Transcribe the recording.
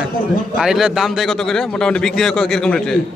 আর এটার দাম দেয় কত করে মোটামুটি বিক্রি হয় কিরকম রেটে?